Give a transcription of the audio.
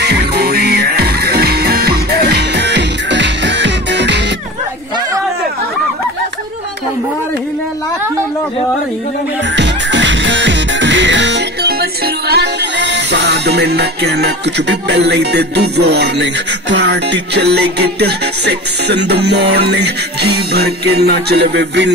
कमर हिले लाखी लबर हिले। बाद में न कहना कुछ भी, पहले ही दे दूं वार्निंग। पार्टी चलेगी till 6 in the morning। जी भर के नाच ले बेबी।